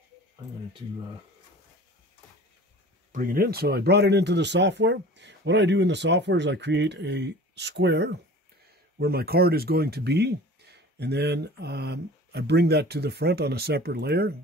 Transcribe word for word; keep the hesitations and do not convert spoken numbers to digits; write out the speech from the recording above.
I'm going to uh, bring it in. So I brought it into the software. What I do in the software is I create a square where my card is going to be, and then um, I bring that to the front on a separate layer.